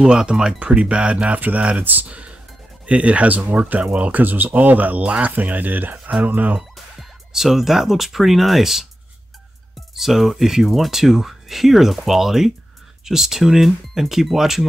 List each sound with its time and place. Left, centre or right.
0.0 s speech: right
1.8 s speech: right
2.0 s speech: right
3.7 s speech: right
5.2 s speech: right
6.2 s speech: right
7.3 s speech: centre
9.9 s speech: centre